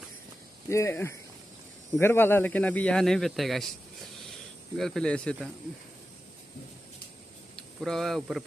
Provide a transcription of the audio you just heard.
ये घर वाला, लेकिन अभी यहाँ नहीं बैठता है गाइस। घर पहले ऐसे था, पूरा ऊपर।